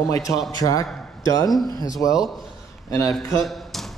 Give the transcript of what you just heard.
My top track done as well, and I've cut